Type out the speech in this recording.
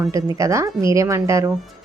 ఉంటుంది కదా, మీరేమంటారు?